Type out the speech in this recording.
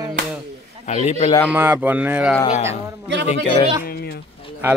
A Lipe le vamos a poner a... ¿Quién querés? A